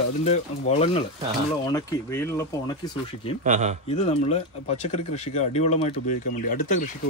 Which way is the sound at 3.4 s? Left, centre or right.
Right.